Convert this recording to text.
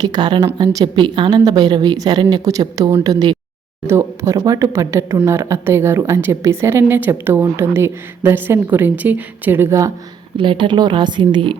కారణం అని చెప్పి ఆనంద భైరవి శరణ్యకు చెప్తూ ఉంటుంది. ఏదో పొరపాటు పడ్డట్టున్నారు అత్తయ్య గారు అని చెప్పి శరణ్య చెప్తూ ఉంటుంది. దర్శన్ గురించి చెడుగా లెటర్లో రాసింది.